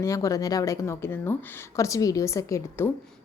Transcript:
ഞാൻ കുറേ നേരം അവിടെയൊക്കെ നോക്കി നിന്നു, കുറച്ച് വീഡിയോസൊക്കെ എടുത്തു.